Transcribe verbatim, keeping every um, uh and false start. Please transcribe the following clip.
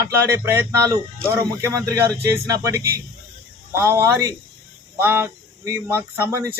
మాట్లాడే ప్రయత్నాలు గౌరవ ముఖ్యమంత్రి గారు చేసినప్పటికీ మా వారి మా మీ మాకు సంబంధించిన.